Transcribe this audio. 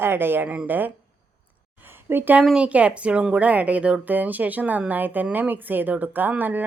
Add ചെയ്യാനുണ്ട്. Vitamin E ക്യാപ്സ്യൂളും കൂടെ add ചെയ്ത് കൊടുത്തതിന് ശേഷം നന്നായി തന്നെ മിക്സ് ചെയ്ത് കൊടുക്കാം. നല്ല.